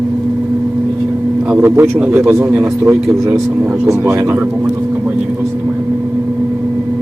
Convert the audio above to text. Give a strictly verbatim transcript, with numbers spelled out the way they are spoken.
А в робочому діапазоні настройки вже самого комбайна. Добре, бо ми тут в комбайні відос знімаємо.